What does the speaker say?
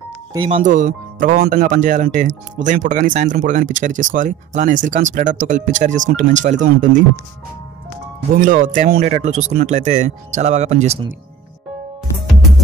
ఈ మందు ప్రభావవంతంగా పనిచేయాలంటే ఉదయం పూట కానీ సాయంత్రం పూట కానీ పిచికారీ చేసుకోవాలి. అలానే సిలికాన్ స్ప్రెడర్తో కలిపి పిచికారీ చేసుకుంటే మంచి ఫలితం ఉంటుంది. భూమిలో తేమ ఉండేటట్లు చూసుకున్నట్లయితే చాలా బాగా పనిచేస్తుంది.